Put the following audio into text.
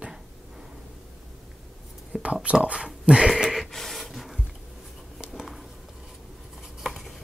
It pops off.